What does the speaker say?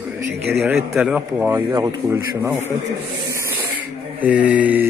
J'ai galéré tout à l'heure pour arriver à retrouver le chemin en fait. Et